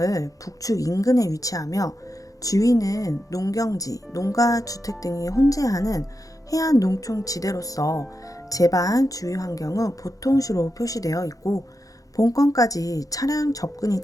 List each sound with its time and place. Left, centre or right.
0.0 s speech: left